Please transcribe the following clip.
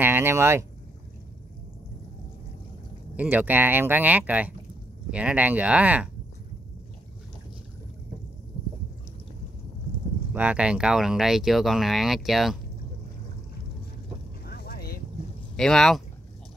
Hàng anh em ơi. Dính được em cá ngát rồi. Giờ nó đang gỡ ha. Ba cây câu lần đây chưa con nào ăn hết trơn. Im không?